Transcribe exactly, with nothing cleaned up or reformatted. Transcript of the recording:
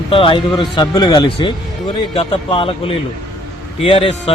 ఐదుగురు సభ్యులు కలిసి ఐదుగురి గత పాలకులు టీఆర్ఎస్.